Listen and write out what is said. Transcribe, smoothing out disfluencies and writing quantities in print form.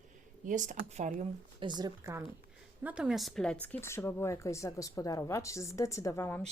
Jest akwarium z rybkami. Natomiast plecki trzeba było jakoś zagospodarować. Zdecydowałam